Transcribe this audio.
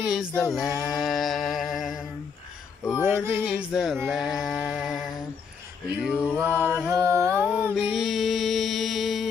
Is the Lamb, worthy is the Lamb. You are holy.